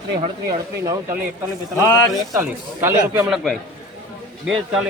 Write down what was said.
38, 38, 9, 40, 41, 42, 41, 40 રૂપિયા મલકભાઈ, 2 40.